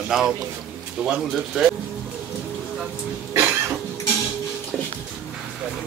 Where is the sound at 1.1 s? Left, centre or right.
Centre.